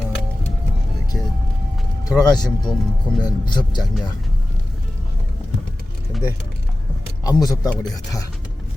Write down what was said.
이렇게 돌아가신 분 보면 무섭지 않냐. 근데 안 무섭다고 그래요, 다.